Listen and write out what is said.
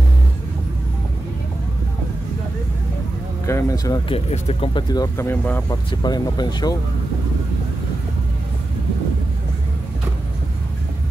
Cabe mencionar que este competidor también va a participar en Open Show.